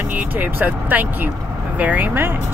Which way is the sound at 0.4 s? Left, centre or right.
Right.